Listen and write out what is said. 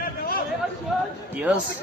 Yağız.